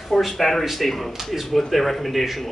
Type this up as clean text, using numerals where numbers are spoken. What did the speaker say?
Horse battery staple is what their recommendation was.